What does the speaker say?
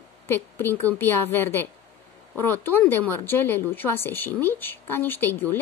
prin câmpia verde. Rotunde mărgele lucioase și mici, ca niște ghiulele.